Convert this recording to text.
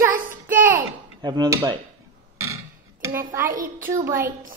Just did. Have another bite. And if I eat two bites.